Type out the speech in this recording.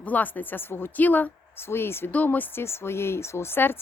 Власниця свого тіла, своєї свідомості, свого серця.